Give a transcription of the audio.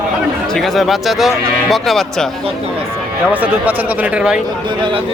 ঠিক আছে, বাচ্চা তো বকনা বাচ্চা। এই অবস্থা দুধ পাচ্ছেন কত লিটার ভাই?